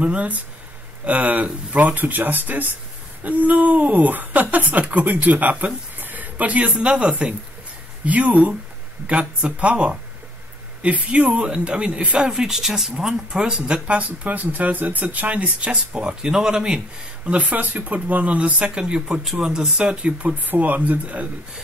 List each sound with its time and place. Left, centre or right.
0.0 s speech: right
5.9 s a sound: right
6.8 s speech: right
12.2 s speech: centre
13.8 s speech: right
17.3 s speech: right